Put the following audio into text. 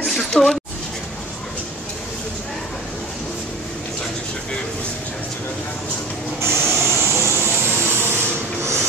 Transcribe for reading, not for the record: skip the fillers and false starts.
100.